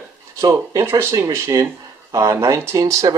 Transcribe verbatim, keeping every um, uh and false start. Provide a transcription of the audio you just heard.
So interesting machine, uh, nineteen seventy.